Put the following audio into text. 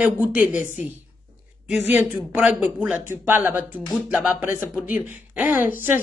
Goûter, laisser. Tu viens, tu prends beaucoup là, tu parles là-bas, tu goûtes là-bas, après c'est pour dire, hein,